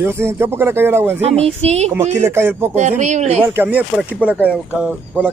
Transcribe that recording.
Yo sí sintió porque le cayó el agua encima. A mí sí. Como aquí le cae el poco encima. Igual que a mí, por aquí por la.